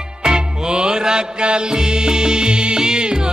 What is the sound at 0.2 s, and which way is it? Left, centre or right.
Music, right.